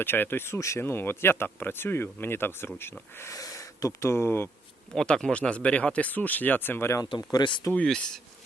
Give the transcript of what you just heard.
Той суші. Ну, от я так працюю, мені так зручно. Тобто, отак можна зберігати суш, я цим варіантом користуюсь.